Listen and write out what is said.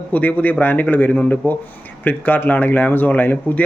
പുതിയ പുതിയ ബ്രാൻഡുകൾ വരുന്നുണ്ട്. ഇപ്പോൾ ഫ്ലിപ്കാർട്ടിലാണെങ്കിലും ആമസോണിലാണെങ്കിലും പുതിയ.